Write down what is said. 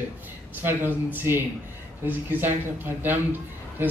2010, dass ich gesagt habe, verdammt, das